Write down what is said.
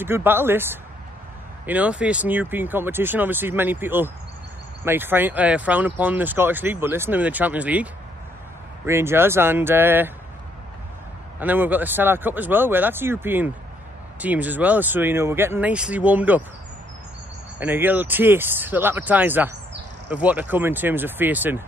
A good battle this, you know, facing European competition. Obviously many people might frown upon the Scottish League, but listen, they're in the Champions League, Rangers, and then we've got the Sela Cup as well, where that's European teams as well. So, you know, we're getting nicely warmed up and a little taste, little appetizer of what to come in terms of facing.